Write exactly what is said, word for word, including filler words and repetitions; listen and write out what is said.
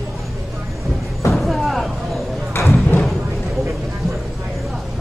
What's up?